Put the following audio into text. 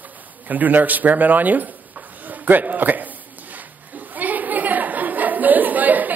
Can I do another experiment on you? Good, okay.